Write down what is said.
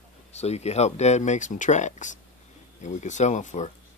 So you can help Dad make some tracks, and we can sell them for